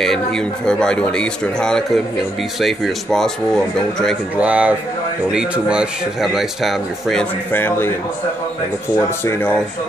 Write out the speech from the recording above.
And even for everybody doing Easter and Hanukkah, be safe, be responsible. Don't drink and drive. Don't eat too much. Just have a nice time with your friends and family, and I look forward to seeing y'all.